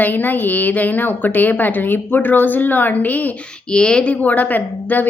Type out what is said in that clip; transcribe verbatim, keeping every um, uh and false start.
అయినా ఏదైనా ఒకటే ప్యాటర్న్. ఇప్పుడు రోజుల్లో అండి ఏది కూడా పెద్ద.